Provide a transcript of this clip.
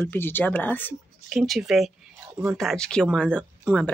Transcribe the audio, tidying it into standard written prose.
Pedido de abraço. Quem tiver vontade que eu manda um abraço.